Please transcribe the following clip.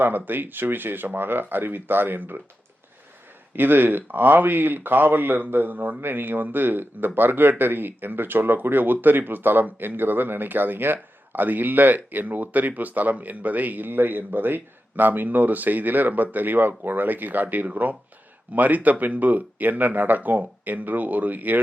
சமாதானத்தை சுவிசேஷமாக அறிவித்தார் என்று. இது ஆவியில் காவலில் இருந்ததுன்னு நீங்கள் இந்த பர்கேட்டரி என்று சொல்லக்கூடிய உத்தரிப்பு ஸ்தலம் என்கிறத நினைக்காதீங்க. அது இல்லை, என் உத்தரிப்பு ஸ்தலம் என்பதே இல்லை என்பதை நாம் இன்னொரு செய்தியில ரொம்ப தெளிவாக விளக்கி காட்டியிருக்கிறோம். மரித்த பின்பு என்ன நடக்கும் என்று ஒரு